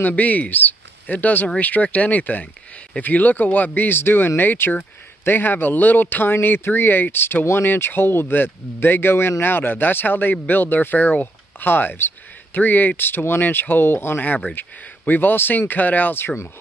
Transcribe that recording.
The bees. It doesn't restrict anything. If you look at what bees do in nature, they have a little tiny 3/8 to 1 inch hole that they go in and out of. That's how they build their feral hives. 3/8 to 1 inch hole on average. We've all seen cutouts from